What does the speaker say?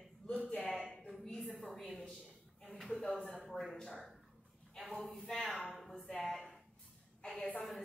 Looked at the reason for readmission, and we put those in a Pareto chart. And what we found was that, I guess I'm gonna